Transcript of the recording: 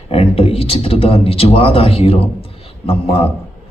And ಈ ಚಿತ್ರದ ನಿಜವಾದ ಹೀರೋ ನಮ್ಮ.